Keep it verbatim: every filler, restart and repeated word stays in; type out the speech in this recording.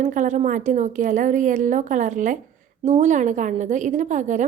Colour മാറ്റി നോക്കിയാൽ ഒരു യെല്ലോ കളറിലെ നൂലാണ് കാണുന്നത്. ഇതിന് പകരം.